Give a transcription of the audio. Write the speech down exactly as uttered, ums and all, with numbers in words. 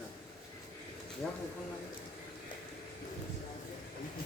เดี๋ยวให้คนมา